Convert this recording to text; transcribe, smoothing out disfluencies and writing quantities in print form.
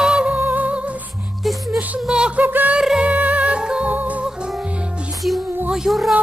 Ты смешно кукарекал и зимою.